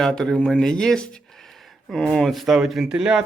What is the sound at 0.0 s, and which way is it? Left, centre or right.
Speech, centre.